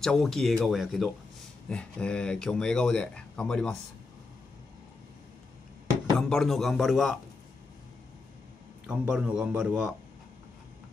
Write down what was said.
ちゃ大きい笑顔やけど、ね、今日も笑顔で頑張ります。頑張るの頑張るは、頑張るの頑張るは。